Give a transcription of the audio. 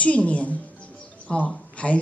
去年，还。